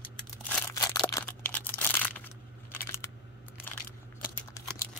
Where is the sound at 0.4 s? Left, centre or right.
Centre.